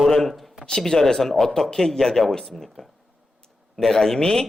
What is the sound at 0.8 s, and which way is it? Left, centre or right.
A man's voice, centre.